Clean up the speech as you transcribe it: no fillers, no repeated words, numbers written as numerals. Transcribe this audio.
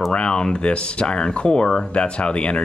Around this iron core, that's how the energy